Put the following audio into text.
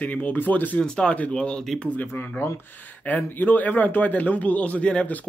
Anymore. Before the season started, well, they proved everyone wrong. And, you know, everyone thought that Liverpool also didn't have the squad.